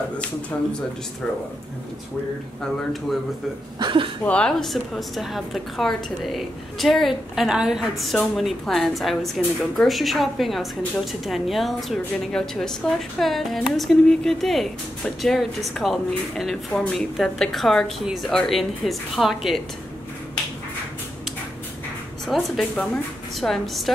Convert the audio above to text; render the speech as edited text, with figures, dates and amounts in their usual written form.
But sometimes I just throw up, and it's weird. I learned to live with it. Well, I was supposed to have the car today. Jared and I had so many plans. I was gonna go grocery shopping, I was gonna go to Danielle's, we were gonna go to a splash pad, and it was gonna be a good day. But Jared just called me and informed me that the car keys are in his pocket. So that's a big bummer. So I'm stuck.